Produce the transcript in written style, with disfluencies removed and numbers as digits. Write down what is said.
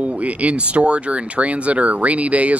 in storage or in transit or rainy days.